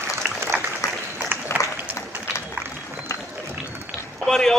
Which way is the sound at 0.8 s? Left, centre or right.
Left.